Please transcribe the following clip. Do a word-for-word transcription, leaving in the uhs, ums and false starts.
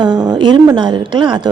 இரும்பு நார் இருக்குல்ல, அதை.